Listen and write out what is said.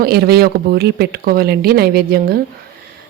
21 బూరెలు పెట్టుకోవాలండి నైవేద్యంగా.